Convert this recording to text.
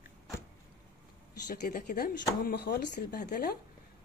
بالشكل ده كده. مش مهم خالص البهدله.